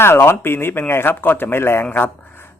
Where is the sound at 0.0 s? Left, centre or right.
Left.